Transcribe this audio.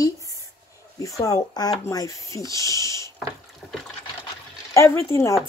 Before I add my fish. Everything at